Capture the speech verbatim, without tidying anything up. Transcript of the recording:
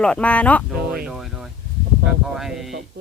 ลอดมาเนาะ โดยโดยโดยก็ขอให้